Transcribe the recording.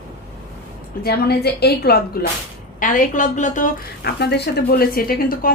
যেমন এই যে এই ক্লথগুলো, আর এই ক্লথগুলো তো আপনাদের সাথে বলেছি, এটা কিন্তু কম।